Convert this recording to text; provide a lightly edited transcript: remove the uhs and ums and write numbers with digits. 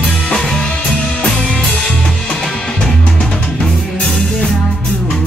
Where did I go?